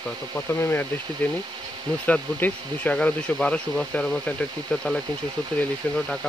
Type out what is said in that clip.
তো প্রথমে আমি অ্যাড্রেসটি জেনে, Nusrat boutiques, 211 212 Subhash aroma centre, তৃতীয় তলায়, 370 এলিফেন্ট রোড, ঢাকা।